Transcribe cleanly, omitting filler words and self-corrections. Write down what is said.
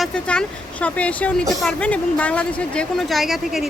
আসতে চান শপে এসেও নিতে পারবেন এবং বাংলাদেশের যে কোনো জায়গা থেকে।